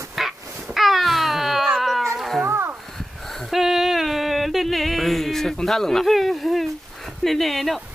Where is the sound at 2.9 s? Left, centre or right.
Centre.